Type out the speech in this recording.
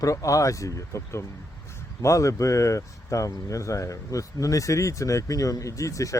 Про Азію. Тобто мали би там, я не знаю, ну не сирійці, але як мінімум індійці ще.